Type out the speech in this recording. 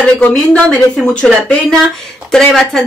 Recomiendo, merece mucho la pena, trae bastante.